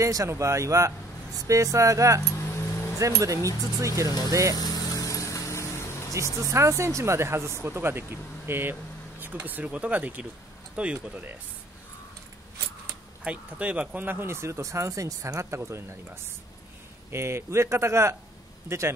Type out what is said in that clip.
転車の場合はスペーサーが全部で3つついてるので、実質3センチまで外すことができる、低くすることができるということです。はい、例えばこんな風にすると3センチ下がったことになります。上肩が出ちゃい